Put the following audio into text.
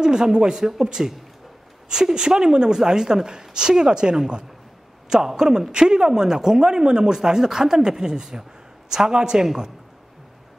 사람 누가 있어요? 없지. 시간이 뭐냐 물었을 때 아인슈타인은 시계가 재는 것. 자, 그러면 길이가 뭐냐, 공간이 뭐냐 물었을 때 아인슈타인 간단한 definition이 있어요. 자가 잰 것.